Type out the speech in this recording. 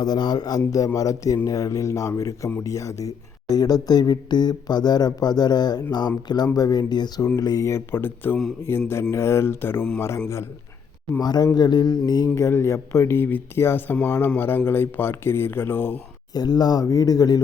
அதனால் அந்த மரத்தின் நிழலில் நாம் இருக்க முடியாது. அந்த இடத்தை விட்டு பதற பதற நாம் கிளம்ப வேண்டிய சூழ்நிலையை ஏற்படுத்தும் இந்த நிழல் தரும் மரங்கள். மரங்களில் நீங்கள் எப்படி வித்தியாசமான மரங்களை பார்க்கிறீர்களோ, எல்லா வீடுகளிலும்.